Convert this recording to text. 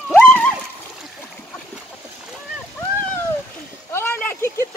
Olha aqui que